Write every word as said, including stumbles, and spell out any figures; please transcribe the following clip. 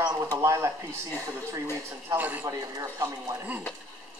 With a lilac P C for the three weeks and tell everybody of your upcoming wedding.